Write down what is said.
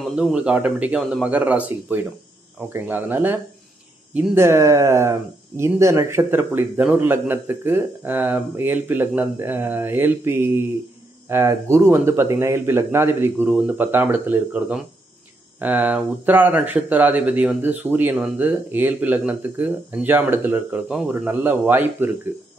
வந்து உங்களுக்கு ஆட்டோமேட்டிக்காக வந்து மகர ராசிக்கு போயிடும். ஓகேங்களா? அதனால் இந்த நட்சத்திர புள்ளி தனுர் லக்னத்துக்கு ஏஎல்பி லக்னம், ஏஎல்பி குரு வந்து பார்த்திங்கன்னா ஏஎல்பி லக்னாதிபதி குரு வந்து 10ஆம் இடத்துல இருக்கிறதும், உத்திராட நட்சத்திராதிபதி வந்து சூரியன் வந்து ஏஎல்பி லக்னத்துக்கு 5ஆம் இடத்துல இருக்கிறதும் ஒரு நல்ல வாய்ப்பு இருக்குது.